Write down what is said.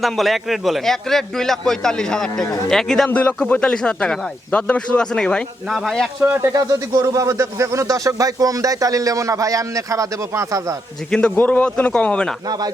দাম বলে, এক রেট বলেন। এক রেট 2,45,000 টাকা। একই দাম 2,45,000 টাকা। ভাই। দরদামের সুযোগ আছে নাকি ভাই? না ভাই, 100 টাকা যদি গরু বাবদ যে কোনো দর্শক ভাই কম দেয় তাহলে নেবো না ভাই, এমনি খাবার দেবো 5,000। জি, কিন্তু গরু বাবদ কোনো কম হবে না। না ভাই।